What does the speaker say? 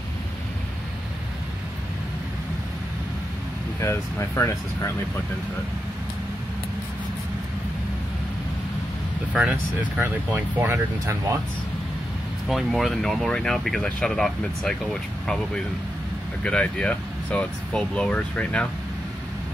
Because my furnace is currently plugged into it. The furnace is currently pulling 410 watts. It's pulling more than normal right now because I shut it off mid-cycle, which probably isn't a good idea. So it's full blowers right now.